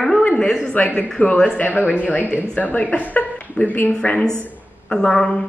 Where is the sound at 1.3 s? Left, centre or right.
Centre.